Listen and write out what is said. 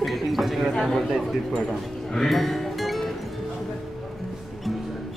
Shooting करते रहते हैं, बोलते हैं स्क्रिप्ट पढ़ रहा हूँ।